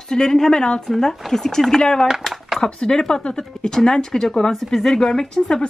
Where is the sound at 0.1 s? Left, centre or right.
Centre.